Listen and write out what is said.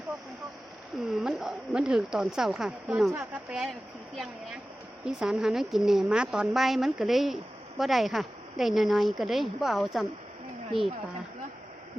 มันถืกตอนเช้าค่ะพี่น้อง ตอนเช้าก็แปะเที่ยงนี่นะ อีสานหาแนวกินแหน่ มาตอนบ่ายมันก็เลยบ่ได้ค่ะ ได้หน่อยๆ ก็เลยบ่เอาซ้ำ นี่ปลา